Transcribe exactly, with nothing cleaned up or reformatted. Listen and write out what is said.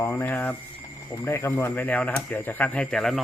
องนะครับ ผมได้คำนวณไว้แล้วนะครับ เดี๋ยวจะคัดให้แต่ละหน